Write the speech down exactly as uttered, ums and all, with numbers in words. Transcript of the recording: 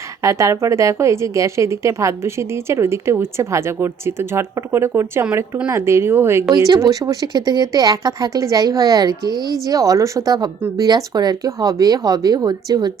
আর তারপরে দেখো এই যে গ্যাসে এদিকটায় ভাত বসিয়ে দিয়েছি আর ওইদিকটায় উচ্ছে ভাজা করছি। তো ঝটপট করে করছি, আমার একটু না দেরিও হয়ে গিয়েছে। ওই যে বসে বসে খেতে খেতে একা থাকলে যাই হয় আর কি, এই যে অলসতা বিরাজ করে আর কি, হবে হবে হচ্ছে হচ্ছে।